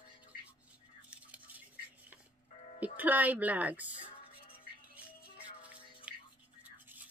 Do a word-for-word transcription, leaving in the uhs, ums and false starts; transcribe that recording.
Piklay Vlogs.